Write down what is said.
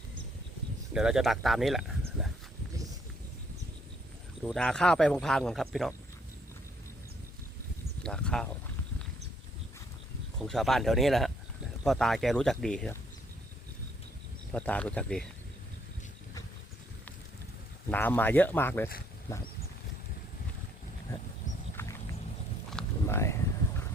เดี๋ยวเราจะดักตามนี้แหละนะ ดูนาข้าวไปพลางๆก่อนครับพี่น้อง นาข้าว ของชาวบ้านแถวนี้แหละฮะพ่อตาแกรู้จักดีครับ พ่อตารู้จักดี น้ำมาเยอะมากเลยนะครับ ต้นไม้